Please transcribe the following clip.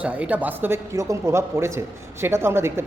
এটা বাস্তবে কীরকম প্রভাব পড়েছে সেটা তো আমরা দেখতে।